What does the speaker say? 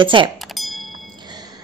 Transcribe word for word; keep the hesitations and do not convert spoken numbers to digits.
হয়েছে।